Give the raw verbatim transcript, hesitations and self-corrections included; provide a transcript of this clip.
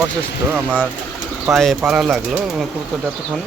অসুস্থ, আমার পায়ে পাড়া লাগলো, কবুতরটা তখন।